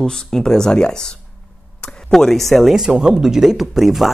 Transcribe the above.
Empresariais. Por excelência, é um ramo do direito privado.